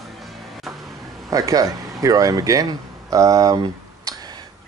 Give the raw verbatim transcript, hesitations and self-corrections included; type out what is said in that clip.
Okay, here I am again. Um,